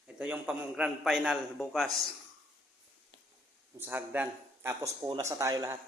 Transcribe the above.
Ito yung pang grand final bukas. Yung sa hagdan. Tapos punas na tayo lahat.